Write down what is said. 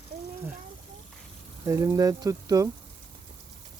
Elimden tut. Elimden tuttum.